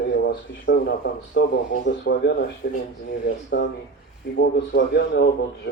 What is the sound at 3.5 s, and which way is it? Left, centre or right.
A man's voice, left.